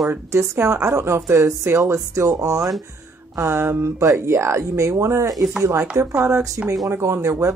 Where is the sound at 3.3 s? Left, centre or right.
Right.